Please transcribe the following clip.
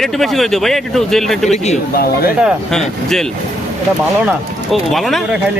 একটু বেশি করে দিও ভাই, একটু জেলটা একটু বেশি দিও। হ্যাঁ জেল। এটা ভালো না। ও ভালো না?